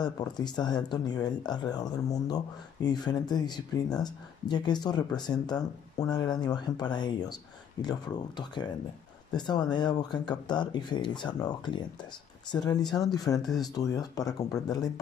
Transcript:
Deportistas de alto nivel alrededor del mundo y diferentes disciplinas, ya que estos representan una gran imagen para ellos y los productos que venden. De esta manera buscan captar y fidelizar nuevos clientes. Se realizaron diferentes estudios para comprender la